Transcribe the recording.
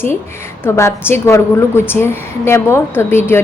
তো ভাবছি ঘরগুলো গুছিয়ে নেব। তো ভিডিও।